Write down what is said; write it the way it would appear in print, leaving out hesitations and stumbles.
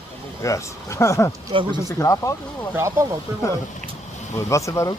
Yes. Ty jsi chrápal, ty vole? Chrápal, no, ty vole. 22 roků.